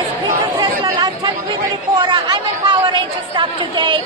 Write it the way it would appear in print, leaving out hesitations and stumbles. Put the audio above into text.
Peter Dressler, Lifetime Winner Reporter. I'm in Power Ranger Stop today.